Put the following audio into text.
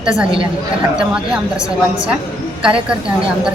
झालेली आहे. त्या हत्यामागे आमदार साहेबांच्या कार्यकर्ते आणि आमदार.